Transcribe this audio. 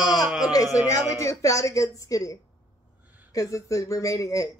Okay, so now we do fat against skinny. Because it's the remaining egg.